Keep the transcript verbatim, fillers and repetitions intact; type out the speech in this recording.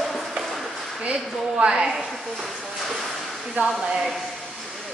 Good boy. He's all legs.